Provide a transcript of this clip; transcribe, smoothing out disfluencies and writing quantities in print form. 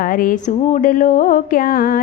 રે સુડલો ક્યાં?